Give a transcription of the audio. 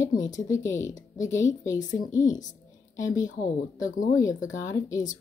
Me to the gate, the gate facing east. And behold, the glory of the God of Israel.